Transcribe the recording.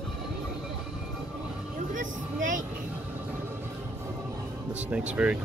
Look at the snake. The snake's very